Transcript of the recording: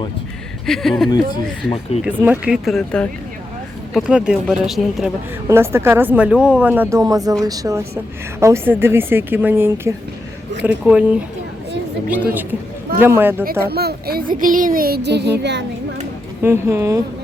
Дурниці з макитри. З макитри, так. Поклади обережно, не треба. У нас така розмальована дома залишилася. А ось дивися, які маленькі, прикольні штучки. Для меду, так. Это, мам, из глины деревянной, мама. Угу.